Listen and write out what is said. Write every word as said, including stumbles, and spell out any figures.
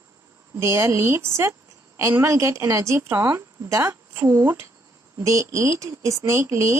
their leaves. Animal get energy from the food they eat. Snake lay.